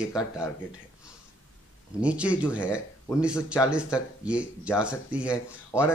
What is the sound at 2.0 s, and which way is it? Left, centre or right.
Speech, centre.